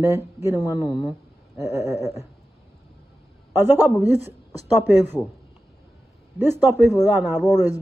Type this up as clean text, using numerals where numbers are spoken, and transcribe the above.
Gịnị nwa nụnụ ọzọkwa bụ this Stop Evil. This Stop Evil a na-arụ ọrụ ezigbo.